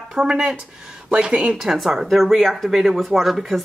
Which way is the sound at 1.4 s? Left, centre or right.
Centre.